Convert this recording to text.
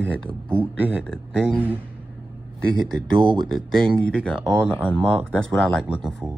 They had the boot, they had the thingy. They hit the door with the thingy. They got all the unmarks. That's what I like looking for.